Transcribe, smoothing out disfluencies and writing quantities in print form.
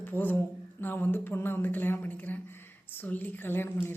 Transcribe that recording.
போதும், நான் வந்து பொண்ணை வந்து கல்யாணம் பண்ணிக்கிறேன் சொல்லி கல்யாணம் பண்ணி.